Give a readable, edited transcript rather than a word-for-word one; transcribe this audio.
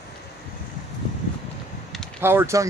Power tongue.